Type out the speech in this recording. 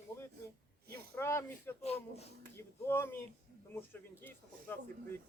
Молитви і в храмі святому, і в домі, тому що він дійсно показав цей приклад.